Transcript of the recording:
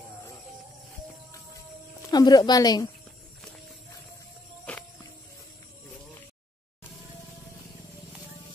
Ambruk paling.